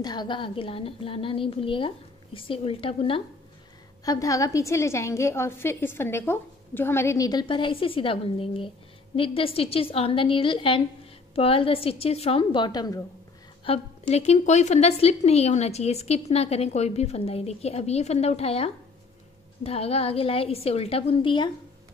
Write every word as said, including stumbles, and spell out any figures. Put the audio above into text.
धागा आगे लाना लाना नहीं भूलिएगा, इससे उल्टा बुना। अब धागा पीछे ले जाएंगे और फिर इस फंदे को जो हमारे नीडल पर है इसे सीधा बुन देंगे। Knit the stitches on the needle and purl the stitches from bottom row. अब लेकिन कोई फंदा स्लिप नहीं होना चाहिए, स्किप ना करें कोई भी फंदा। ये देखिए अब ये फंदा उठाया, धागा आगे लाए, इसे उल्टा बुन दिया।